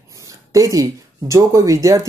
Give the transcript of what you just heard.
તેથી જો કોઈ વિદ્યાર્થી